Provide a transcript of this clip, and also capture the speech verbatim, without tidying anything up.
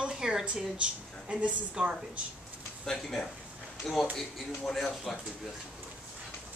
Heritage, and this is garbage. Thank you, ma'am. Anyone, anyone else like to address the board?